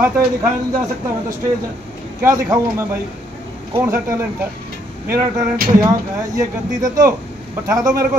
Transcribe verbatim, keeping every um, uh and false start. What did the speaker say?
तो ये दिखाया नहीं जा सकता, मैं तो स्टेज है, क्या दिखाऊंगा मैं भाई, कौन सा टैलेंट है मेरा? टैलेंट तो यहाँ का है। ये गद्दी दे तो बैठा दो मेरे को।